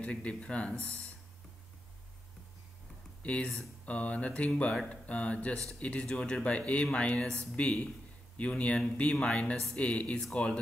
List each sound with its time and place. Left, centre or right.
0.0 s speech: centre
3.2 s a sound: left
3.8 s speech: left